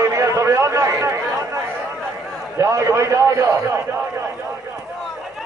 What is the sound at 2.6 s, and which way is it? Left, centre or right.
Speech, right.